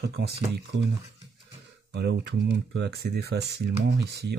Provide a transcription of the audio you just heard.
Truc en silicone, voilà, où tout le monde peut accéder facilement. Ici,